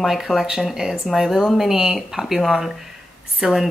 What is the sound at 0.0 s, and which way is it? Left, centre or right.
Speech, centre.